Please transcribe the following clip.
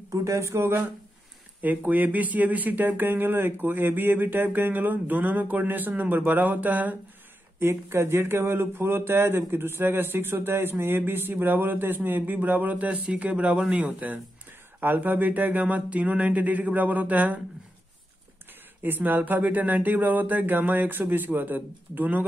Two types का होगा, एक को ABC ABC type कहेंगे लोग, एक को AB AB type कहेंगे लोग। दोनों में कोऑर्डिनेशन नंबर बड़ा होता है, एक का जेड का वैल्यू 4 होता है जबकि दूसरा का 6 होता है। इसमें ABC बराबर होता है, इसमें AB बराबर होता है, C के बराबर नहीं होता है। Alpha beta gamma तीनों 90 डिग्री के बराबर होता है, इसमें अल्फा बीटा 90 के बराबर होता है, गामा 120 के बराबर होता है। दोनों।